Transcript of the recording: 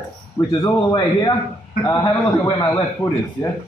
which is all the way here. Have a look at where my left foot is, yeah?